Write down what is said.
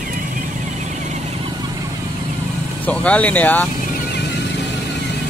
Sok kali nih ya.